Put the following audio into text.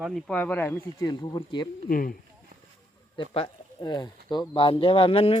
ตอนนี้ปล่อยบ่ได้ มันสิจื้นผู้เพิ่นเก็บ แต่ปะ ตัวบานแต่ว่ามัน